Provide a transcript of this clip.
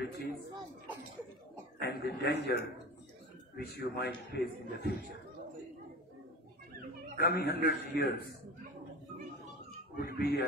And the danger which you might face in the future. Coming 100 years would be a